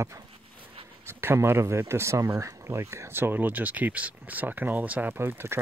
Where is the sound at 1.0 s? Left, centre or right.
Right.